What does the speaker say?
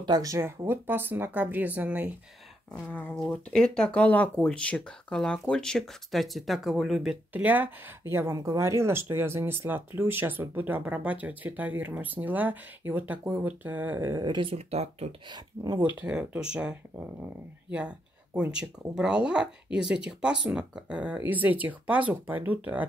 Также вот пасынок обрезанный. Вот. Это колокольчик. Колокольчик, кстати, так его любит тля. Я вам говорила, что я занесла тлю. Сейчас вот буду обрабатывать фитоверму. Сняла. И вот такой вот результат тут. Вот тоже я кончик убрала. Из этих пасынок, из этих пазух пойдут.